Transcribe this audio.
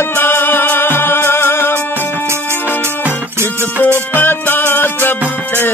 किसको पता सब।